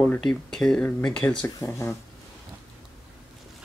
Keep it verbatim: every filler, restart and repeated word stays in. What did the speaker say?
Quality खे, में खेल सकते हैं।